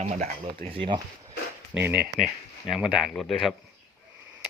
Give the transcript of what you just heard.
มาดากรถจังซี่เนาะ นี่นี่นี่ยางมาดากรถด้วยครับ